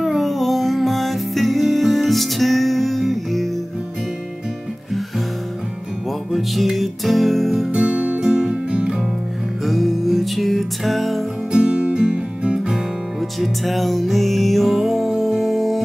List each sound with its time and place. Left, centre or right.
0.0 s music: centre
6.3 s music: centre
7.7 s music: right
9.7 s music: centre
11.5 s music: centre
13.4 s music: centre